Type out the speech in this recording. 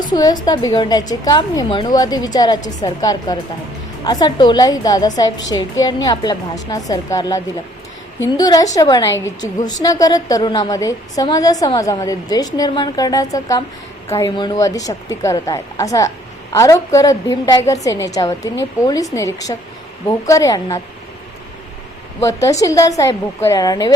सुव्यवस्था बिघडण्याचे काम हे मनुवादी विचाराचे सरकार करत आहे, असा टोलाही दादासाहेब शेळके यांनी आपल्या भाषणात सरकारला दिला. हिंदू राष्ट्र बनाएगीची घोषणा करत तरुणामध्ये समाजामध्ये द्वेष निर्माण करण्याचं काम काही मनुवादी शक्ती करत आहेत, असा आरोप करत भीम टायगर सेनेच्या वतीने पोलीस निरीक्षक भोकर यांना व तहसीलदार साहेब भोकर यांना निवेदन.